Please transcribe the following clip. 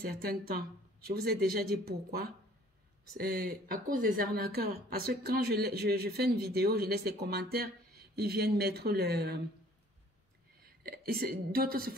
Certain temps. Je vous ai déjà dit pourquoi. C'est à cause des arnaqueurs. Parce que quand je fais une vidéo, je laisse les commentaires, ils viennent mettre le... D'autres se